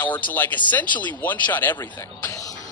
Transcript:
To like essentially one-shot everything.